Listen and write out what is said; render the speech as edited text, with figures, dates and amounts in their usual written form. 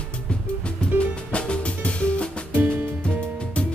(no speech)